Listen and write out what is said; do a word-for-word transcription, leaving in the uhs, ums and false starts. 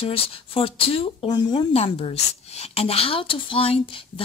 For two or more numbers and how to find the.